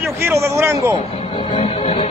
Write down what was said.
Giro de Durango.